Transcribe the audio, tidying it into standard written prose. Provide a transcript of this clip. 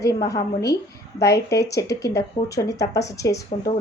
మహాముని బయటే చెట్టు కింద కూర్చొని తపస్సు చేసుకుంటూ.